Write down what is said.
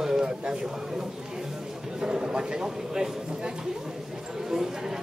Attends, j'ai pas de crayon. Pas de crayon.